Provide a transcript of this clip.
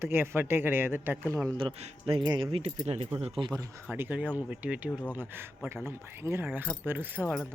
எஃபர்ட்டே கிடையாது, டக்குன்னு வளர்ந்துரும். இந்த இங்கே எங்கள் வீட்டு பின்னாடி கூட இருக்கும் பாருங்கள், அடிக்கடி அவங்க வெட்டி வெட்டி விடுவாங்க. பட் ஆனால் பயங்கர அழகாக பெருசாக வளர்ந்து.